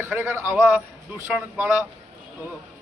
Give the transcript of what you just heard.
ખરેખર આવા દૂષણવાળા.